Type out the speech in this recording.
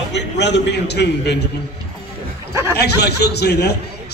We'd rather be in tune, Benjamin. Actually, I shouldn't say that.